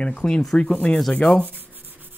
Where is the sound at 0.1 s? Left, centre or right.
Centre.